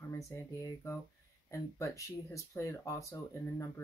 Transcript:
Carmen Sandiego, but she has played also in a number